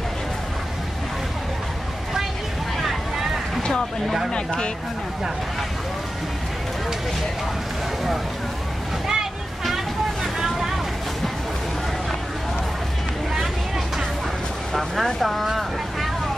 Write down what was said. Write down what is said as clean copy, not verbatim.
ชอบอันนู้นนะเค้กนู่นน่ะ ได้ดิคะทุกคนมาเอาแล้ว ร้านนี้เลยค่ะ 35จ้า